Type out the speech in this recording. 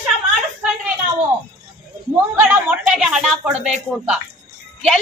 ಮಾಡಿಸ್ಕೊಂಡ್ವಿ ನಾವು ಮುಂಗಡ ಮೊಟ್ಟೆಗೆ ಹಣ ಕೊಡಬೇಕು ಅಂತ.